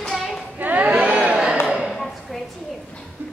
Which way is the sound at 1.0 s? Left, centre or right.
Centre.